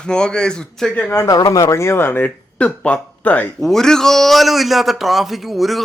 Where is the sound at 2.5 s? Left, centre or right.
Left.